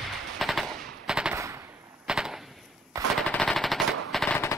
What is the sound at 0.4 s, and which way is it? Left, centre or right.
Machine gun, centre.